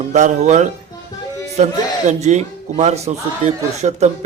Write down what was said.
Mandar Haval, Sandeep Ganji, Kumar Sansute, Purushottam.